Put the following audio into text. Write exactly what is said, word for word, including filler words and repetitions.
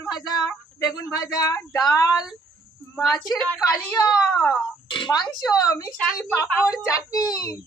ভাজা, বেগুন ভাজা, ডাল, মাছের কালিয়া, মাংস, মিষ্টি, পাঁপড়, চাটনি।